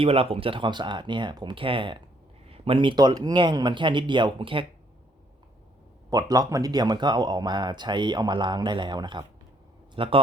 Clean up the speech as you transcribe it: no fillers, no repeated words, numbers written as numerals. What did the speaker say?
เวลาผมจะทำความสะอาดเนี่ย ผมแค่ มันมีตัวแง่งมันแค่นิดเดียว ผมแค่ ปลดล็อกมันนิดเดียวมันก็เอาออกมาใช้เอามาล้างได้แล้วนะครับ แล้วก็